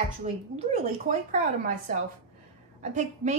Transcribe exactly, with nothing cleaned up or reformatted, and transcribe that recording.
Actually, really quite proud of myself. I picked